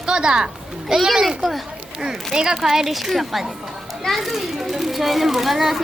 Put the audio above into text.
거다. 이게 내 거야. 응, 내가 과일을 시켰거든. 나도 이거. 저희는 뭐가 나왔을까?